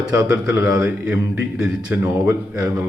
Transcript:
പശ്ചാത്തലത്തിലല്ലാതെ MD രചിച്ച novel എന്നുള്ള.